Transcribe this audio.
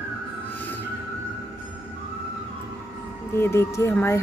ये देखिए हमारे।